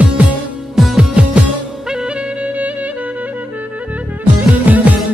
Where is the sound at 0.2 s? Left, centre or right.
Right.